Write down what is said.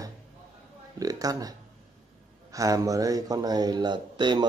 Lưỡi cắt này. Hàm ở đây con này là TM.